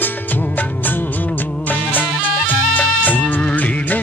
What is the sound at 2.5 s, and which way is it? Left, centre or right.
Music, left.